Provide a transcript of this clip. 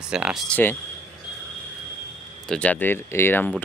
আসছে। তো যাদের এই রামবুটান।